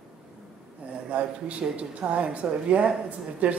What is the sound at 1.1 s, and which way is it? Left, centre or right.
Speech, right.